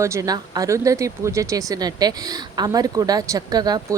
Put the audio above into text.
రోజున అరుంధతి పూజ చేసినట్టే అమర్ కూడా చక్కగా.